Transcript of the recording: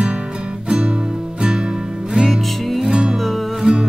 Reaching love.